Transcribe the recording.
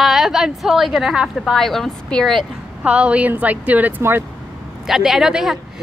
I'm totally gonna have to buy it when Spirit Halloween's like doing its more. I know they have.